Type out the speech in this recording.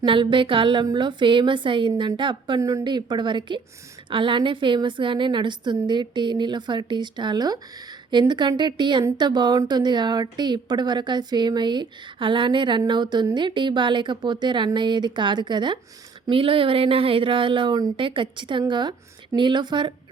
40 కాలంలో ఫేమస్ అయ్యిందంట. అప్పటి నుండి ఇప్పటి వరకు అలానే ఫేమస్గానే నడుస్తుంది tea Niloufer tea stall. ఎందుకంటే టీ అంత బాగుంటుంది కాబట్టి ఇప్పటి వరకు అది ఫేమ్ అయ్యి అలానే రన్ అవుతుంది. టీ బాగాలేకపోతే రన్ అయ్యేది కాదు కదా. మీలో ఎవరైనా హైదరాబాద్లో ఉంటే ఖచ్చితంగా నీలోఫర్.